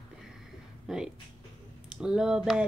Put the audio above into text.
Right. A little bit.